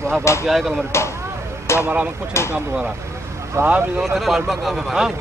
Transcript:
वहाँ बाकी आएगा हमारे पास तो हमारा कुछ नहीं काम तुम्हारा। साहब इन्होंने हाँ।